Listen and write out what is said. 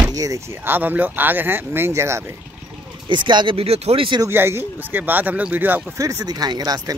ये देखिए अब हम लोग आ गए हैं मेन जगह पे। इसके आगे वीडियो थोड़ी सी रुक जाएगी, उसके बाद हम लोग वीडियो आपको फिर से दिखाएंगे रास्ते में।